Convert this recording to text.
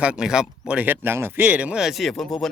คักนี่ครับ บ่ได้เฮ็ดหยังนะ พี่เดี๋ยวมืออาชีพเพิ่น ผู้เพิ่น